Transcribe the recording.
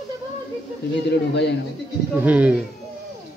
এর ভিতরে ঢোকা যায় না। হুম।